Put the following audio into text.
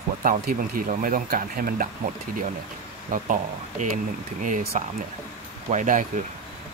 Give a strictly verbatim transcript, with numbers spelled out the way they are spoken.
หัวเตาที่บางทีเราไม่ต้องการให้มันดับหมดทีเดียวเนี่ย เราต่อ เอ หนึ่ง ถึง เอ สาม เนี่ย ไว้ได้คือ